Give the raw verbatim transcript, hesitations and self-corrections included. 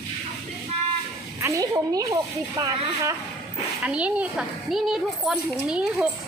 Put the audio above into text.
อันนี้ถุงนี้หกสิบบาทนะคะ อันนี้นี่ค่ะ นี่นี่ทุกคนถุงนี้หก